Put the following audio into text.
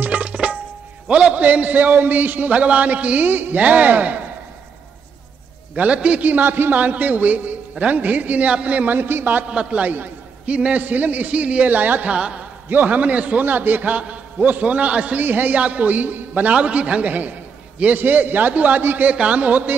बोलो प्रेम से ओम विष्णु भगवान की जय। गलती की माफी मांगते हुए रणधीर जी ने अपने मन की बात बतलाई कि मैं सिलम इसीलिए लाया था, जो हमने सोना देखा वो सोना असली है या कोई बनावटी ढंग है, जैसे जादू आदि के काम होते।